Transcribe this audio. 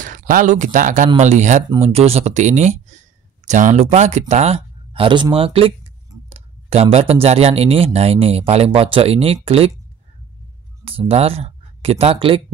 Lalu kita akan melihat muncul seperti ini. Jangan lupa kita harus mengklik gambar pencarian ini. Nah, ini paling pojok ini klik. Sebentar, kita klik.